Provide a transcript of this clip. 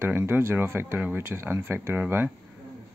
Into 0 factor, which is unfactorable by.